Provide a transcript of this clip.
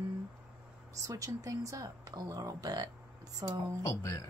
Switching things up a little bit. So a little bit.